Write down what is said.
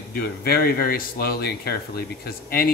Do it very, very slowly and carefully because any